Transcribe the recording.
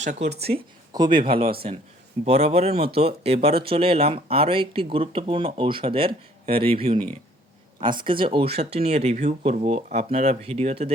আশা করছি খুবই ভালো আছেন। বরাবরের মতো এবারও চলে এলাম আরও একটি গুরুত্বপূর্ণ ঔষধের রিভিউ নিয়ে। আজকে যে ঔষধটি নিয়ে রিভিউ করব, আপনারা ভিডিওতে।